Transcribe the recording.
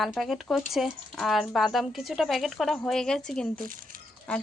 Packet করছে, আর বাদাম কিছুটা প্যাকেট করা হয়ে গেছে কিন্তু, আর।